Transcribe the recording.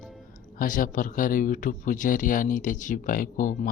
अशा प्रकारे विठू पुजारी आणि त्याची बायको.